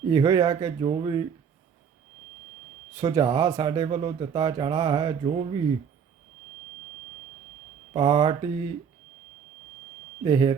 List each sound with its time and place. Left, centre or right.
0.1 s speech: centre
3.0 s speech: centre
7.9 s speech: centre
10.2 s speech: centre